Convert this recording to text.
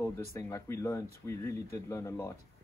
Build this thing. Like we really did learn a lot.